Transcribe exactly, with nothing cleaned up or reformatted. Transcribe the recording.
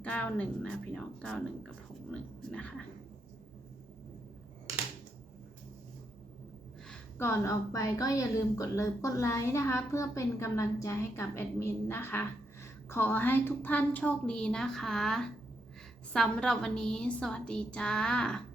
เก้าหนึ่งนะพี่น้องเก้าหนึ่งกับหกหนึ่งนะคะ ก่อนออกไปก็อย่าลืมกดเลิฟกดไลค์นะคะ เพื่อเป็นกำลังใจให้กับแอดมินนะคะ ขอให้ทุกท่านโชคดีนะคะ สำหรับวันนี้สวัสดีจ้า